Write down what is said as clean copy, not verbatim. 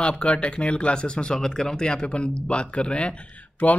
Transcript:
आपका technical classes में स्वागत कर रहा हूँ। तो यहाँ पे अपन बात कर रहे हैं प्रॉब्लम।